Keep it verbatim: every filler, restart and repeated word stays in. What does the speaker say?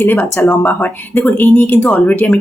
খেলে বাচ্চা লম্বা হয়। দেখুন, এই নিয়ে কিন্তু অলরেডি আমি।